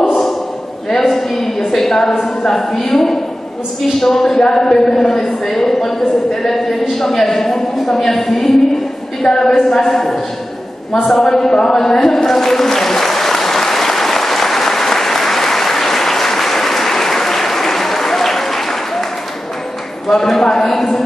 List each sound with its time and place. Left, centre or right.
0.8 s a man's voice: centre
11.1 s a sound: left
20.1 s a woman's voice: centre